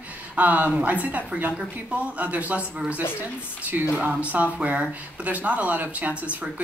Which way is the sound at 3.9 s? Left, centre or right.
Right.